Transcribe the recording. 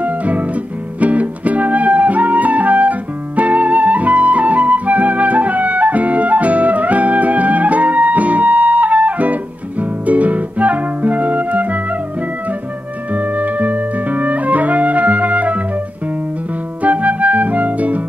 (no speech)